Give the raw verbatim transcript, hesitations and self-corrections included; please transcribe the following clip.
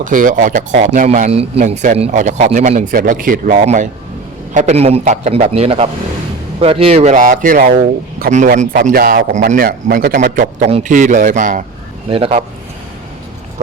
ก็คือออกจากขอบเนี่ยประมาณหนึ่งเซนออกจากขอบนี้มาหนึ่งเซนแล้วขีดล้อมไว้ ให้เป็นมุมตัดกันแบบนี้นะครับ เพื่อที่เวลาที่เราคำนวณความยาวของมันเนี่ย มันก็จะมาจบตรงที่เลยมานี่นะครับ